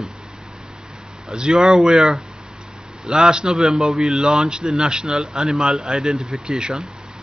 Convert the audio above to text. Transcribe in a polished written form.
As you are aware, last November we launched the National Animal Identification.